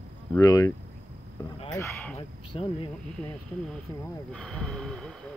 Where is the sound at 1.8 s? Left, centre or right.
Centre.